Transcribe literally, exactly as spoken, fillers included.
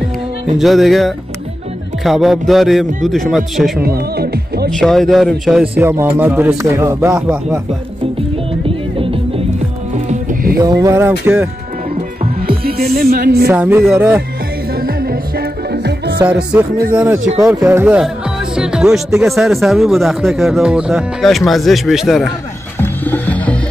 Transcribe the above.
اینجا دیگه کباب داریم، دودش اومد تو چشم من. چای داریم، چای سیاه محمد درست کرده. به به به به. دیگه اونورم که سمی داره سر سیخ می‌زنه، چیکار کرده؟ گوشت دیگه سر سمی بود اخته کرده آورده. گشت مزهش بیشتره.